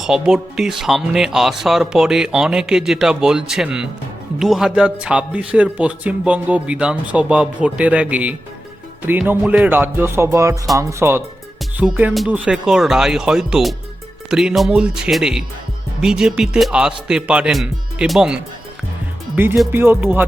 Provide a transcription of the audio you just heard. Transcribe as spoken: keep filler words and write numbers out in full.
খবরটি সামনে আসার পরে অনেকে যেটা বলছেন, দু হাজার ছাব্বিশের পশ্চিমবঙ্গ বিধানসভা ভোটের আগে তৃণমূলের রাজ্যসভার সাংসদ সুখেন্দু শেখর রায় হয়তো তৃণমূল ছেড়ে বিজেপিতে আসতে পারেন এবং বিজেপিও দু।